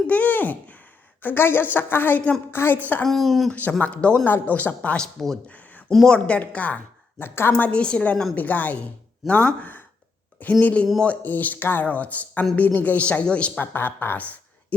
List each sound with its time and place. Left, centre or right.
0.1 s a sound: left
1.2 s a woman's voice: left
3.0 s speech: centre
3.5 s speech: left
5.5 s a sound: left
6.1 s speech: centre
7.3 s a woman's voice: left
7.5 s a woman's voice: centre
8.4 s speech: left
13.7 s speech: left